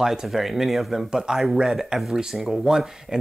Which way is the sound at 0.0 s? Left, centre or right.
Centre.